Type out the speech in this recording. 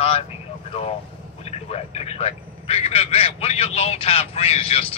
Timing of it all was correct, expected. Speaking of that, one of your longtime friends just